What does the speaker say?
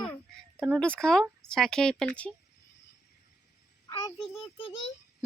তো নুডলস খাও, চা খেয়ে ফেলছি।